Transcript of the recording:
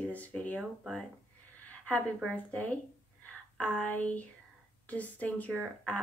This video, but happy birthday. I just think you're